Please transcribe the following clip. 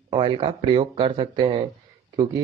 Oil का प्रयोग कर सकते हैं, क्योंकि।